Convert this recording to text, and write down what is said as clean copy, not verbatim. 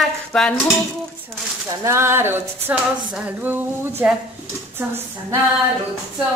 Jak pan mógł, co za naród, co za ludzie, co za naród, co